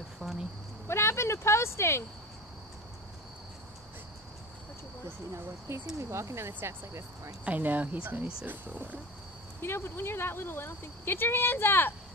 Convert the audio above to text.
Funny. What happened to posting? Does he know what? He's gonna be walking down the steps like this, Corey. I know, he's gonna be so sore. You know, but when you're that little, I don't think. Get your hands up!